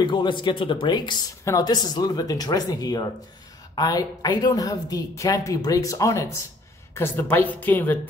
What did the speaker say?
We go, let's get to the brakes. Now this is a little bit interesting here. I don't have the Campy brakes on it because the bike came with